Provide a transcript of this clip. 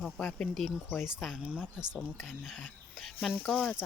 บอกว่าเป็นดินขวยสังมาผสมกันนะคะ มันก็จะ